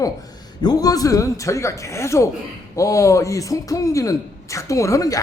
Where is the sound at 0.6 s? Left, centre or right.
Left.